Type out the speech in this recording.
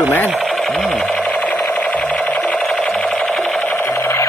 Man.